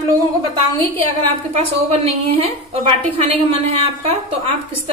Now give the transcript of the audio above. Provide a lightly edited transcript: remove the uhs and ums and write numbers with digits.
लोगों को बताऊंगी कि अगर आपके पास ओवन नहीं है और बाटी खाने का मन है आपका, तो आप किस